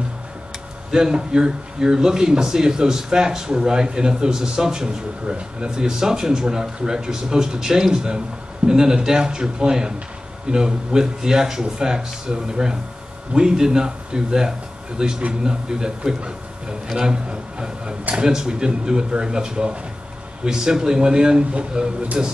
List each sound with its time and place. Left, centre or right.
1.1 s speech: centre